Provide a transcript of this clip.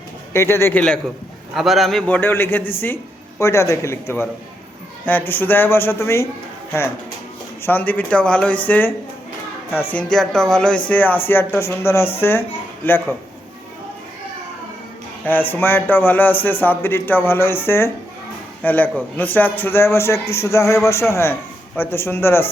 এটা দেখে লেখো। আবার আমি বোর্ডেও লিখে দিছি, ওইটা দেখে লিখতে পারো। হ্যাঁ, একটু সোজা হয়ে বসো তুমি। হ্যাঁ, সন্দীপেরটাও ভালো হয়েছে। হ্যাঁ, সিনথিয়ারটাও ভালো হয়েছে, আসিয়ারটাও সুন্দর হচ্ছে, লেখো। হ্যাঁ, সুমাইয়ারটাও ভালো আছে, সাব্বিরটাও ভালো হয়েছে। হ্যাঁ, লেখো। নুসরাত, সোজা হয়ে বসো, একটু সোজা হয়ে বসো। হ্যাঁ, হয়তো সুন্দর আছে।